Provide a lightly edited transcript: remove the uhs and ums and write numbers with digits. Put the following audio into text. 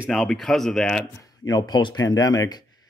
Now, because of that, you know, post-pandemic,